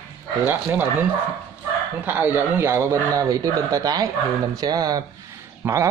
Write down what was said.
Thì đó, nếu mà muốn dời qua bên vị trí bên tay trái thì mình sẽ mở ốc.